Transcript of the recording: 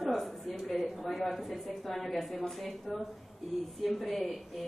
Siempre, como digo, este es el sexto año que hacemos esto y siempre.